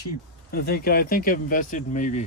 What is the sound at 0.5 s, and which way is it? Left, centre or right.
Speech, left.